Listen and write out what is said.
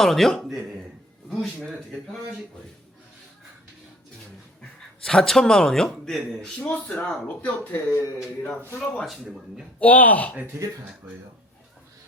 원이요? 네네. 누우시면 되게 편하실 거예요. 4천만 원이요? 네네. 시모스랑 롯데호텔이랑 콜라보한 침대거든요. 와. 네, 되게 편할 거예요.